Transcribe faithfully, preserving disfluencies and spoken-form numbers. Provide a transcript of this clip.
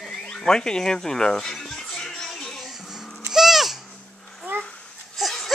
Why you got your hands on your nose?